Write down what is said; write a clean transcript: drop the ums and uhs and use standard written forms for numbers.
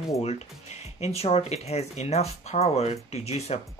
volt. In short, it has enough power to juice up